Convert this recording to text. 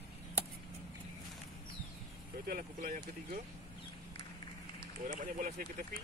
So, itu adalah pukulan yang ketiga. Oh, nampaknya bola saya ke tepi.